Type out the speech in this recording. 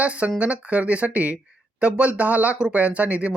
संगणक खरेदीसाठी तब्बल 10 लाख रुपयांचा निधी.